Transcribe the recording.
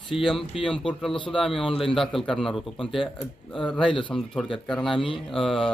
CMPM पोर्टलला सुद्धा आम्ही ऑनलाईन दाखल करणार होतो, पण ते राहिलं समजा थोडक्यात, कारण आम्ही.